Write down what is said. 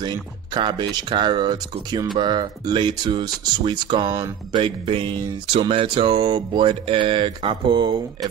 Cabbage, carrots, cucumber, lettuce, sweet corn, baked beans, tomato, boiled egg, apple, a